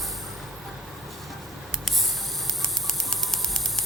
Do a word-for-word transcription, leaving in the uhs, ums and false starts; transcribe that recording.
(no speech)